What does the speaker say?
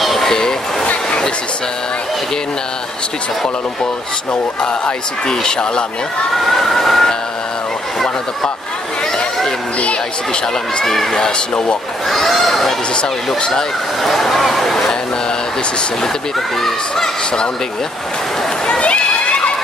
Okay, this is again streets of Kuala Lumpur, Snow iCity Shah Alam. Yeah? One of the park in the iCity Shah Alam is the Snow Walk. This is how it looks like, and this is a little bit of the surrounding. Yeah.